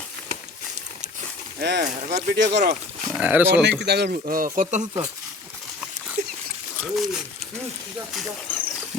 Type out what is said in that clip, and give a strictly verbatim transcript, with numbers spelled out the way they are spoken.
হ্যাঁ, এবার ভিডিও করো। আরে চল। অনেক কত তো।